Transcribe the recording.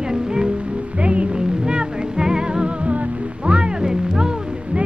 A kiss, daisies never tell. Violets, roses.